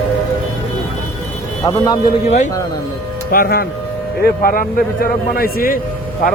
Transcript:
আপনার নাম যেন কি ভাই? ফারহান। এই ফারহানরে বিচারক বানাইছি।